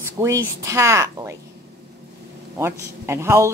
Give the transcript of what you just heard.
Squeeze tightly. Watch and hold.